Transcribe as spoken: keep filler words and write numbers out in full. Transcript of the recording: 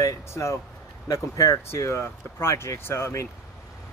It's no, no compared to uh, the project. So I mean,